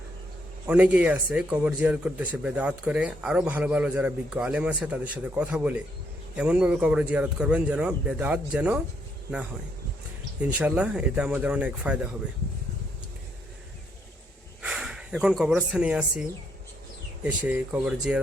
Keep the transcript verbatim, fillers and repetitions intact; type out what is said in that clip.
অনেকেই আছে কবর জিয়ারত করতে এসে বেদাত করে। আরও ভালো ভালো যারা বিজ্ঞ আলেম আছে তাদের সাথে কথা বলে এমনভাবে কবর জিয়ারত করবেন যেন বেদাত যেন না হয়। ইনশাল্লাহ এতে আমাদের অনেক ফায়দা হবে। এখন কবরস্থানে আসি, এসে কবর জিয়ারত।